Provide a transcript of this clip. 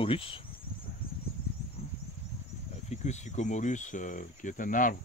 Ficus sycomorus, qui est un arbre